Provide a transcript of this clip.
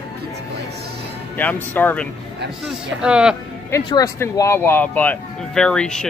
Pizza place. Yeah, I'm starving. This is interesting Wawa, but very shitty.